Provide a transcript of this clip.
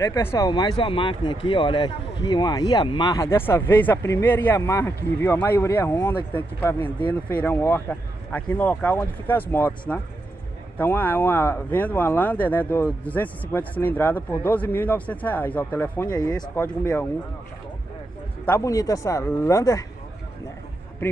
E aí, pessoal, mais uma máquina aqui, olha, aqui uma Yamaha, dessa vez a primeira Yamaha aqui, viu? A maioria é Honda que tem aqui para vender no Feirão Orca, aqui no local onde ficam as motos, né? Então, vendo uma Lander, né, do 250 cilindrada por R$ 12.900. Ó, o telefone é esse, código 61. Tá bonita essa Lander, né?